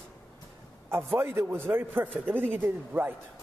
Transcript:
avodah was very perfect. Everything he did right.